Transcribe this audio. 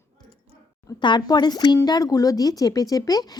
তারপরে সিন্ডারগুলো দিয়ে চেপে চেপে।